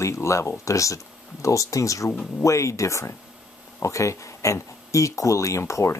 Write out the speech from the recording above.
Level. Those things are way different, okay, and equally important.